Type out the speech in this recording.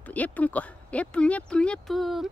예쁜 꽃, 예쁨 예쁨 예쁨.